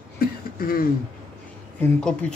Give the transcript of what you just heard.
इनको पीछे।